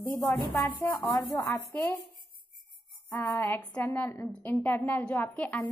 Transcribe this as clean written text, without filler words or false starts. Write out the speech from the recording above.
भी body parts है और जो आपके एक्सटर्नल इंटरनल जो आपके अंदर।